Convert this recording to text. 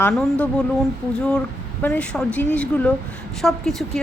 আনন্দ বলুন, পুজোর মানে সব জিনিসগুলো সব কিছু।